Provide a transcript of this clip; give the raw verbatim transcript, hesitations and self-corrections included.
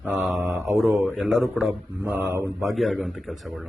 ಅವರು ಎಲ್ಲರೂ ಕೂಡ ಒಂದು ಭಾಗಿಯಾಗುವಂಥ ಕೆಲಸಗಳನ್ನ.